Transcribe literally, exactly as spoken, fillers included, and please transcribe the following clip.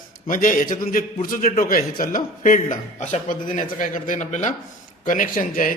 म्हणजे याच्यातून जे पुढचं जे टोक आहे हे चाललं फील्डला. अशा पद्धतीने याचं काय करता येईल आपल्याला कनेक्शन जे आहे.